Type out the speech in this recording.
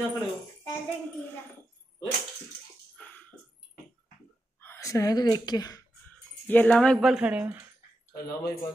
सुनाई तो देख के, ये अल्लामा इकबाल खड़े हैं। अल्लामा इकबाल।